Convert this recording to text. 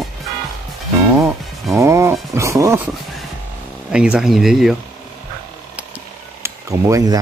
Nó. Anh ra nhìn thấy gì không? Có mỗi anh ra.